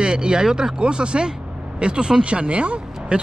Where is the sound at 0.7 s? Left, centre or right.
Right.